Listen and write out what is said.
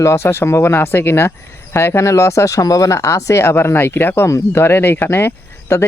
Loss হওয়ার সম্ভাবনা আছে কি না? হ্যাঁ, এখানে লস হওয়ার সম্ভাবনা আছে, আবার নাই। কীরকম? ধরেন এইখানে তাদের